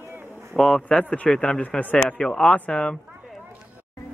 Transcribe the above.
Well, if that's the truth, then I'm just going to say I feel awesome.